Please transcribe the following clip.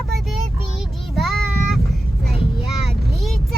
देती जिभा सह्याद्रीचा.